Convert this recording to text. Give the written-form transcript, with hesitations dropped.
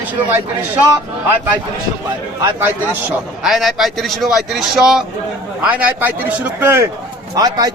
3500, আয় 3500 কয়, আয় 3500, আয় নাই 3500, 3500, আয় নাই 3500 রুপে, আয়।